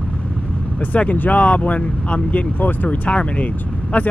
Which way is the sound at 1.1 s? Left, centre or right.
Left.